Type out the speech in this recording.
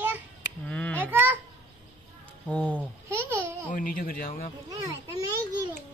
देखो। ओ नीचे गिर जाओगे आप। नहीं, तो नहीं गिरेंगे।